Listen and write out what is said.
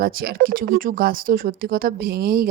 আর কিছু কিছু গাছ তো সত্যি কথা ভেঙেই।